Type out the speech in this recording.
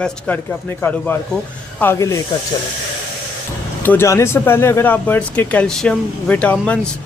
Invest करके अपने कारोबार को आगे लेकर चलें। तो जाने से पहले अगर आप बर्ड्स के कैल्शियम, विटामिन्स।